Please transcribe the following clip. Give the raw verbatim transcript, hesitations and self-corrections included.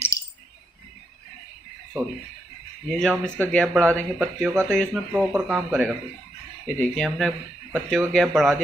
Sorry ये जो हम इसका गैप बढ़ा देंगे पत्तियों का तो ये इसमें प्रॉपर काम करेगा। फिर ये देखिए हमने पत्तियों का गैप बढ़ा दिया।